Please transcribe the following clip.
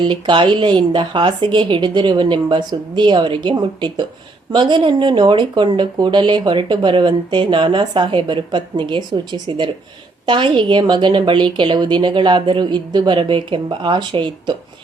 ಕಾಯಿಲೆಯಿಂದ ಹಾಸಿಗೆ ಹಿಡಿದಿರುವನೆಂಬ ಸುದ್ದಿ ಅವರಿಗೆ ಮುಟ್ಟಿತು. ಮಗನನ್ನು ನೋಡಿಕೊಂಡು ಕೂಡಲೇ ಹೊರಟು ಬರುವಂತೆ ನಾನಾ ಸಾಹೇಬರು ಪತ್ನಿಗೆ ಸೂಚಿಸಿದರು. ತಾಯಿಗೆ ಮಗನ ಬಳಿ ಕೆಲವು ದಿನಗಳಾದರೂ ಇದ್ದು ಬರಬೇಕೆಂಬ ಆಶೆ ಇತ್ತು.